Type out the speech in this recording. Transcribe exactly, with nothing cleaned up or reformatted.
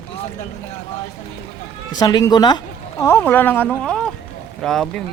Isang linggo na? Oh, mula ng ano. Oh. Grabe.